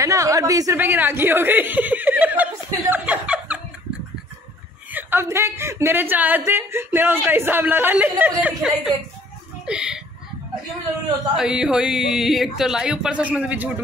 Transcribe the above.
है ना, और 20 रुपए की राखी हो गई। अब देख मेरे चार थे, मेरा उसका हिसाब लगा ले। मुझे नहीं खिलाई देख, ये भी जरूरी होता। अई होई, एक तो लाई ऊपर से उसमें से भी झूठ।